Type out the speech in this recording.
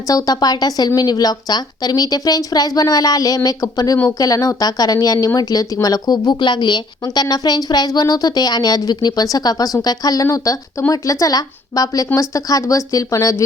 चौथा पार्ट असेल मिनी व्लॉगचा. तर मी इथे फ्रेंच फ्राईज बनवायला आले. मेकअप पण रिमूव्ह केला नव्हता, कारण यांनी म्हटले होते की मला खूप भूक लागली आहे. मग त्यांना फ्रेंच फ्राईज बनवत होते आणि अद्विकनी पण सकाळपासून काय खाल्लं नव्हतं, तर म्हटलं चला बापलेक मस्त खात बसतील. पण अद्विक.